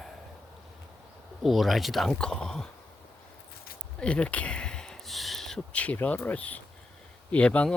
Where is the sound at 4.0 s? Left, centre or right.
Centre.